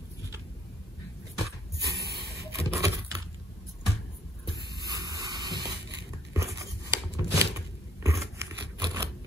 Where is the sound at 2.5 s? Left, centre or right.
Centre.